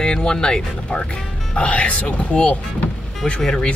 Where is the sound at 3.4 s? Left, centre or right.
Centre.